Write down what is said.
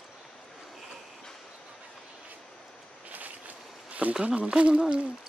Cầm thơ nó, cầm thơ, cầm thơ.